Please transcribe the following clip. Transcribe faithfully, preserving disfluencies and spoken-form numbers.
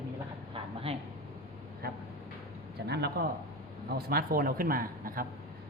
มีรหัสผ่านมาให้ ครับ จากนั้นเราก็เอาสมาร์ทโฟนเราขึ้นมานะครับ